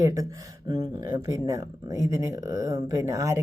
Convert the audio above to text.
പിന്നെ ഇതിന് പിന്നെ.